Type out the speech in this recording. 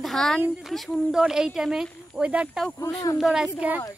ধান কি সুন্দর এই টাইমে, ওয়েদারটাও খুব সুন্দর আজকে।